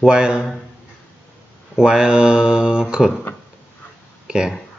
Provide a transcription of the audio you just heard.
While code. Oke.